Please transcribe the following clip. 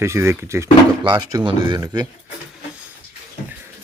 ఇది ఎక్కించేసిన. ఇంకా ప్లాస్టింగ్ ఉంది దీనికి.